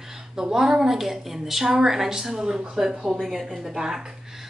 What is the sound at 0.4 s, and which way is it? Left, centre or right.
A woman's voice, centre.